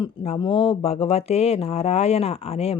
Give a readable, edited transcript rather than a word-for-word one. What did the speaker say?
నమో భగవతే నారాయణ అనే.